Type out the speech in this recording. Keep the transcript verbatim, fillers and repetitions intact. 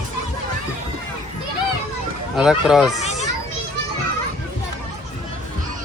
आता क्रॉस.